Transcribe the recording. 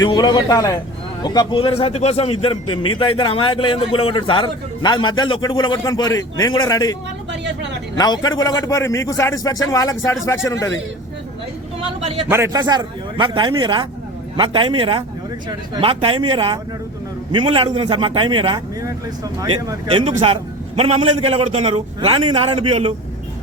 ఇది కూలగొట్టాలి. ఒక్క పూదరి సత్తి కోసం ఇద్దరు, మిగతా ఇద్దరు అమాయకులు ఎందుకు కూలగొట్టాడు సార్? నా మధ్యలో ఒక్కటి కూలగొట్టుకొని పోరి, నేను కూడా రెడీ. నా ఒక్కటి కూలగొట్టి పోరి, మీకు సాటిస్ఫాక్షన్, వాళ్ళకి సాటిస్ఫాక్షన్ ఉంటది. మరి ఎట్లా సార్? మాకు టైం ఇయ్యరా? మాకు టైం ఇయ్యరా? మాకు టైం ఇయ్యరా? మిమ్మల్ని అడుగుతున్నాను సార్, మాకు టైం ఇయ్యరా? ఎందుకు సార్? మరి మమ్మల్ని ఎందుకు వెళ్ళగొడుతున్నారు? రాని నారాయణ బియ్యోళ్ళు.